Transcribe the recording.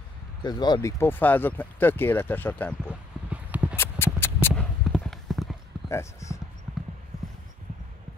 Közben addig pofázok, mert tökéletes a tempó. Ez az.